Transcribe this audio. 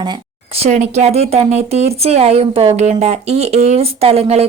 ക്ഷണിക്കാതെ തന്നെ തീർച്ചയായും പോകേണ്ട ഈ 7 സ്ഥലങ്ങളെ.